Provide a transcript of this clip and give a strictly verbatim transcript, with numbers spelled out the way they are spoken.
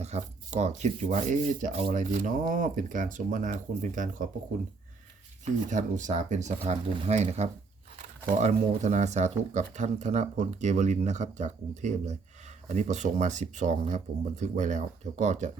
นะครับ ก็คิดอยู่ว่าเอ๊ะจะเอาอะไรดีเนาะเป็นการสมนาคุณเป็นการขอบพระคุณ ที่ท่านอุตส่าห์เป็นสะพานบุญให้นะครับ ขออนุโมทนาสาธุกับท่านธนพลเกวลินนะครับ จากกรุงเทพเลย อันนี้ประสงค์มา สิบซองนะครับ ผมบันทึกไว้แล้ว เดี๋ยวก็จะ